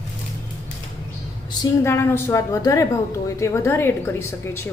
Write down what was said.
શિંગદાણાનો સ્વાદ વધારે ભાવતો હોય તે વધારે એડ કરી શકે છે.